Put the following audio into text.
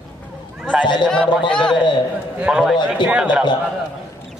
Sailendra Brahma 11 ᱵᱚᱞᱚ ᱴᱤᱠᱩ ᱠᱞᱟᱵ᱾